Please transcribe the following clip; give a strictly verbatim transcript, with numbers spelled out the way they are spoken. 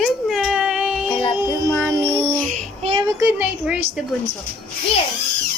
Good night. I love you, Mommy. Have a good night. Where's the bunso? Here.